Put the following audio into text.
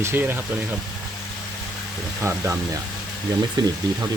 ชินะครับตัวนี้ครับคุณภาพดำเนี่ยยังไม่ finish ดีเท่าที่